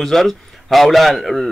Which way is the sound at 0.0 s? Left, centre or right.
Centre.